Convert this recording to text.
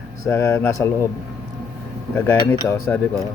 Sa nasa loob. Kagaya nito, sabi ko,